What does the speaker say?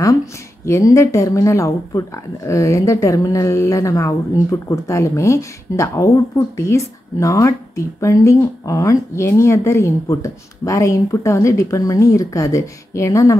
எந்த terminal output, எந்த டெர்மினலில் நம்ம இன்புட் கொடுத்தாலுமே இந்த output is not depending on any other input. வேறு இன்புட்டை வந்து டிபெண்ட் பண்ணி இருக்காது. ஏன்னா நம்ம